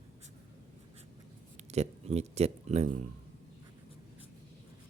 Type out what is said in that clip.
7 มี 71